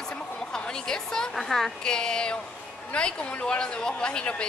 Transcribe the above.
Hacemos como jamón y queso, Ajá. Que no hay como un lugar donde vos vas y lo pedís.